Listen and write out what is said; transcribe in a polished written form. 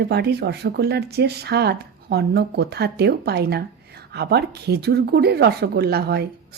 বাড়ির রসগোল্লার যে স্বাদ অন্য কোথাতেও পাই না। আবার খেজুর গুড়ের রসগোল্লা হয়।